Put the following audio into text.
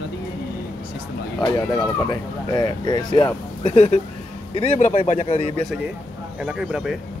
Nanti di sistem lagi. Oh ya udah nggak apa-apa deh. Oke, siap. Ini berapa ya banyak tadi biasanya ya? Enaknya berapa ya?